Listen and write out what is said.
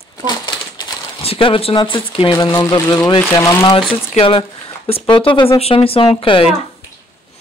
Ciekawe, czy na cycki mi będą dobre, bo wiecie, ja mam małe cycki, ale te sportowe zawsze mi są ok.